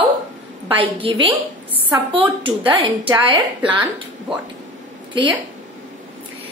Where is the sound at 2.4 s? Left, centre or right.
Right.